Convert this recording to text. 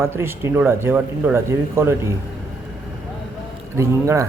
35. ટીંડોળા જેવા ટીંડોળા જેવી ક્વોલિટી. રીંગણા.